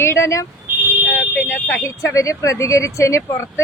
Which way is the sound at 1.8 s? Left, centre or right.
Left.